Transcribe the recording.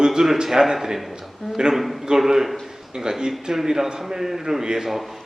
모두를 제한해 드리는 거죠. 왜냐면 이거를 그러니까 이틀이랑 3일을 위해서.